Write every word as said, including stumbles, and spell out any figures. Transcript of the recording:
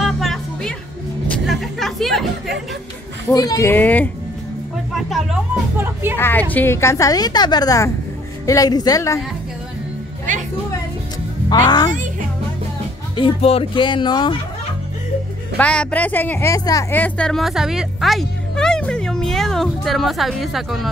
Para subir. La que está así, ¿viste? ¿Por qué? Por el pantalón o por los pies. Ah, sí, cansadita, ¿verdad? Y la Griselda. Ah. ¿Y por qué no? Vaya, aprecien esta, esta hermosa vida. ¡Ay! ¡Ay, me dio miedo! Esta hermosa vista con nosotros.